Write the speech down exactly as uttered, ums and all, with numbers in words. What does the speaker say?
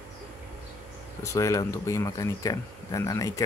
Sesuai lah untuk bagi makan ikan dan anak ikan.